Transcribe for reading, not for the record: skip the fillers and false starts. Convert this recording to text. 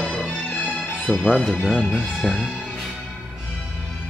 Să vadă, da, da, seara.